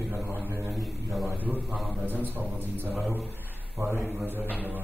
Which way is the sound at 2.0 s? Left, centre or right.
Right.